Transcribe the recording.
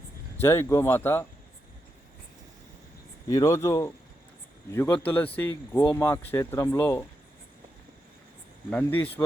జై గోమాత. ఈరోజు యుగతులసి గోమా క్షేత్రంలో నందీశ్వర.